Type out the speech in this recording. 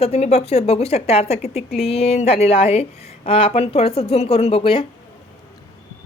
तर तुम्ही बघू शकता आरसा किती क्लीन झालेला आहे. आपण थोडंसं झूम करून बघूया.